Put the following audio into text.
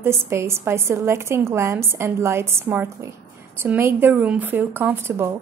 The space by selecting lamps and lights smartly to make the room feel comfortable.